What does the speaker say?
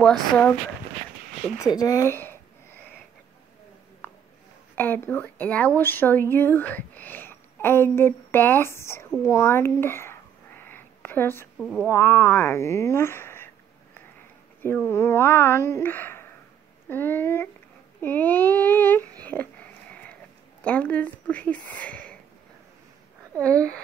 What's up? And today, and I will show you and the best one plus one, the one. And this please.